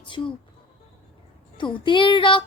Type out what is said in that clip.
চুপ, তোদের।